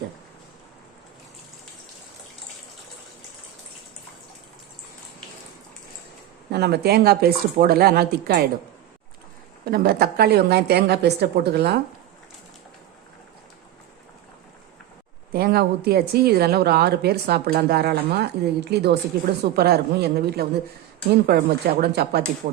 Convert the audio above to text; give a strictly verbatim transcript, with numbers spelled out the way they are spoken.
நம்ம தேங்காய் பேஸ்ட்டு போடலை, அதனால் திக்காயிடும். இப்போ நம்ம தக்காளி வெங்காயம் தேங்காய் பேஸ்ட்டை போட்டுக்கலாம். தேங்காய் ஊற்றியாச்சு. இது நல்லா ஒரு ஆறு பேர் சாப்பிட்லாம் தாராளமாக. இது இட்லி தோசைக்கு கூட சூப்பராக இருக்கும். எங்கள் வீட்டில் வந்து மீன் குழம்பு வச்சா கூட சப்பாத்தி போட்டு.